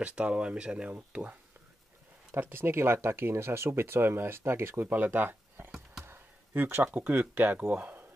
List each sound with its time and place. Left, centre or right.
0.0 s speech: centre
2.3 s speech: right
4.8 s speech: right